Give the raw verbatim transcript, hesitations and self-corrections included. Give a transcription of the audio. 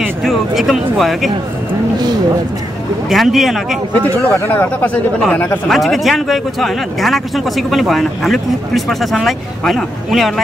त्यो एकदम ऊ भयो कि ध्यान दिएन के। यति ठुलो घटना घट्दा कसैले पनि ध्यान आकर्षण मान्छेको ज्यान गएको छ होइन, ध्यान आकर्षण कसैको पनि भएन। हामीले पुलिस प्रशासनलाई होइन उनीहरूलाई।